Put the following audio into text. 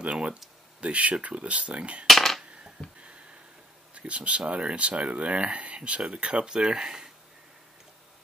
Than what they shipped with this thing. Let's get some solder inside of there, inside the cup there.